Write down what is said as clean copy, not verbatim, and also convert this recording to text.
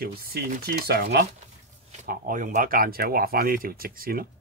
條線之上咯。啊，我用把間尺畫翻呢條直線咯。